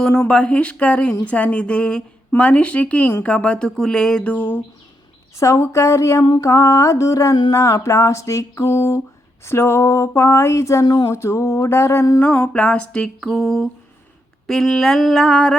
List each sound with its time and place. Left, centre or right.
0.3 s speech: centre
4.2 s speech: left
5.4 s mantra: left
9.5 s a sound: left
12.2 s speech: left
13.1 s speech: centre